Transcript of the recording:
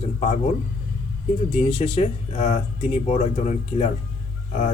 পাগল, কিন্তু দিন শেষে তিনি বড় এক ধরনের কিলার।